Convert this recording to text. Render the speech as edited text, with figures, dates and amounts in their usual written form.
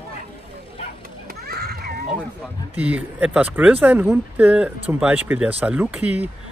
Die etwas größeren Hunde, zum Beispiel der Saluki,